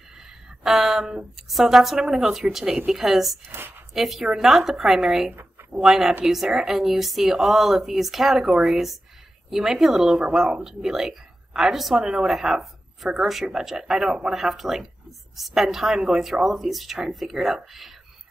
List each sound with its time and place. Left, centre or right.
0.2 s a sound: centre
1.3 s a woman's voice: centre
3.4 s a woman's voice: right
3.9 s a woman's voice: centre
5.3 s a sound: right
5.9 s a woman's voice: centre